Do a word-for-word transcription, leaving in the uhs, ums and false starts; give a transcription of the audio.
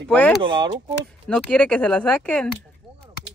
Pues, no quiere que se la saquen.